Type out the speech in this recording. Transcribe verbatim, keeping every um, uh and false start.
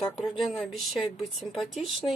Так, вроде она обещает быть симпатичной.